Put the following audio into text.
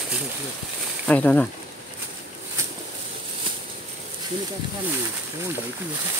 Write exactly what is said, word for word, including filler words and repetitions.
Ayo, teman-teman. Ini ke sana nih. Oh, ya itu ya.